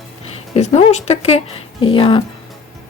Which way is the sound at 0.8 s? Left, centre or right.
Left.